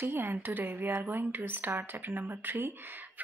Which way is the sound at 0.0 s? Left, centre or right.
Right.